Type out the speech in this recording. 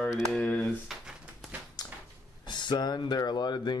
It is, son, there are a lot of things.